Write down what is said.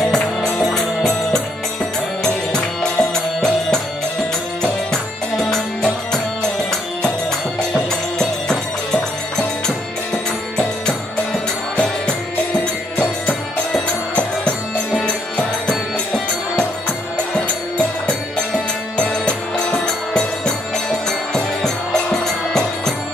Rama, Hare Rama, Rama Rama, Hare Hare.